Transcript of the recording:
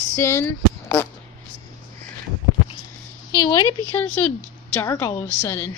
Sin. Hey, why did it become so dark all of a sudden?